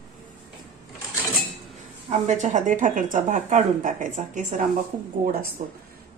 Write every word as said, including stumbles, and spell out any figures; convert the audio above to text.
आंब्याच्या हा देठाकडचा भाग काढून टाकायचा. केसर आंबा खूप गोड असतो.